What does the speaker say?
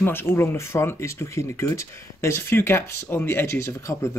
Much all along the front is looking good. There's a few gaps on the edges of a couple of